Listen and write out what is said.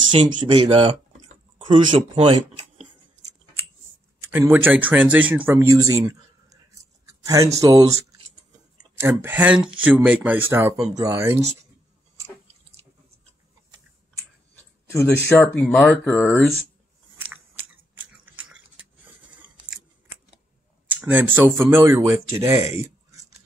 Seems to be the crucial point in which I transitioned from using pencils and pens to make my styrofoam drawings to the Sharpie markers that I'm so familiar with today.